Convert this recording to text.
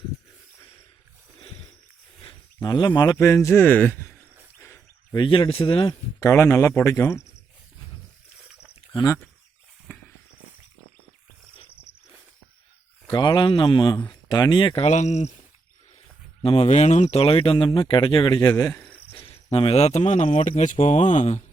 நல்லா மழை பெஞ்சு வெயில் அடிச்சதுன்னா காளான் நல்லா புடைக்கும். ஆனால் காளான் நம்ம தனியாக காளான் நம்ம வேணும்னு தொலைவிட்டு வந்தோம்னா கிடைக்கவே கிடைக்காது. நம்ம யதார்த்தமாக நம்ம மட்டும் எங்கேயாச்சும் போவோம்.